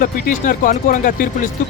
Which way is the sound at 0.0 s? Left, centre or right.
Left.